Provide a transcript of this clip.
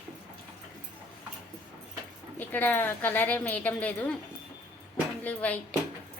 ఇక్కడ కలర్ ఏం వేయటం లేదు, ఓన్లీ వైట్.